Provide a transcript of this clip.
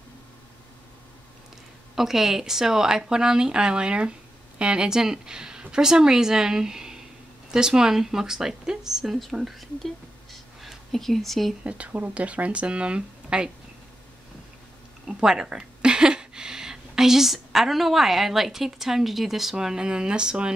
Okay, so I put on the eyeliner and it didn't, for some reason, this one looks like this and this one looks like this. Like you can see the total difference in them. Whatever. I don't know why. I like take the time to do this one and then this one.